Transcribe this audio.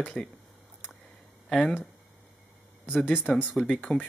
And the distance will be computed.